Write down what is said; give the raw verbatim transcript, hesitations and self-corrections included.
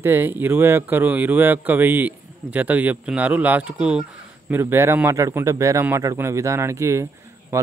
అయితే ఇరవై ఒక్కరు ఇరవై ఒక్క వెయ్యి జతకు చెప్తున్నారు. లాస్ట్కు మీరు బేరం మాట్లాడుకుంటే బేరం మాట్లాడుకునే విధానానికి.